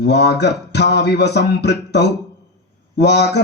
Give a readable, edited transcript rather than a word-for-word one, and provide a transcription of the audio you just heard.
വാഗർത്ഥാവിവ സംപൃക്തൗ.